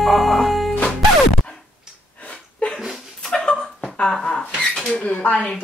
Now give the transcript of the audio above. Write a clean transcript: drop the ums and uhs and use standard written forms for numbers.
I need